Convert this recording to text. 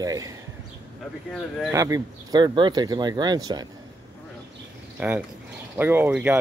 Day. Happy Canada Day. Happy third birthday to my grandson. And look at what we got.